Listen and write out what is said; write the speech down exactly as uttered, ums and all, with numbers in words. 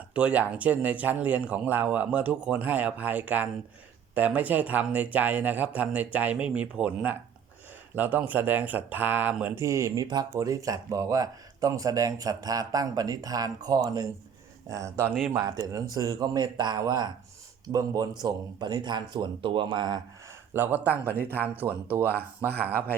ตัวอย่างเช่นในชั้นเรียนของเราอ่ะเมื่อทุกคนให้อภัยกัน แต่ไม่ใช่ทำในใจนะครับทำในใจไม่มีผลน่ะ เราต้องแสดงศรัทธาเหมือนที่มิพักโพธิสัตว์บอกว่าต้องแสดงศรัทธาตั้งปณิธานข้อหนึ่ง ตอนนี้หมาเต๋อนันซือก็เมตตาว่าเบื้องบนส่งปณิธานส่วนตัวมา เราก็ตั้งปณิธานส่วนตัวมหาอภัย